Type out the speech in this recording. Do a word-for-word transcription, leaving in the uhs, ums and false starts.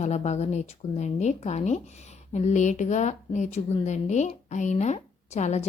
చాలా బాగా నేర్చుకుందండి. కానీ లేటుగా నేర్చుకుందండి. అయినా చాలా.